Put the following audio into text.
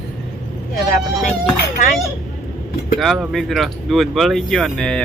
હવે આપણે નાખી દઈએ ખાંડ. ચાલો મિત્રો, દૂધ બળી ગયો ને.